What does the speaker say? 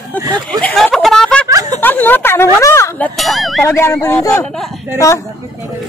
Kenapa? Kan lata na mo na. Lata. Palagi ang po ninyo. Oh.